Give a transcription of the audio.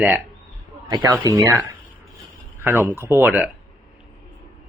แหละ ไอ้เจ้าสิ่งเนี้ย ขนมข้าวโพดอะ